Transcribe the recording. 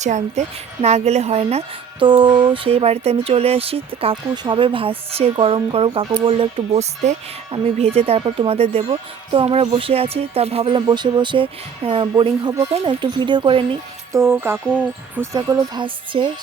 আনতে, না গেলে হয় না। তো সেই বাড়িতে আমি চলে আসি। কাকু সবে ভাজছে গরম গরম। কাকু বললো একটু বসতে, আমি ভেজে তারপর তোমাদের দেবো। তো আমরা বসে আছি, তা ভাবলাম বসে বসে বোরিং হবো কেন, একটু ভিডিও করে নিই। তো কাকু ফুচকাগুলো ভাজছে।